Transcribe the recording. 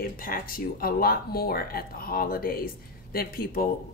Impacts you a lot more at the holidays than people